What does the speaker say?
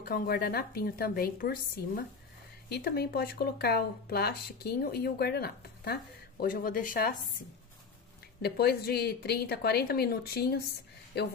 Colocar um guardanapinho também por cima. E também pode colocar o plastiquinho e o guardanapo, tá? Hoje eu vou deixar assim. Depois de 30, 40 minutinhos, eu